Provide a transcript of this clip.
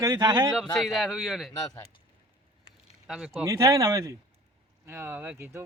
કદી થાય? લપસી જાય એને. ના થાય. તમે કહો. નહીં થાય ને હવેથી. હવે કીધું.